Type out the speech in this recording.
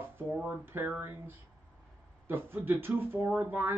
Forward pairings. The two forward lines.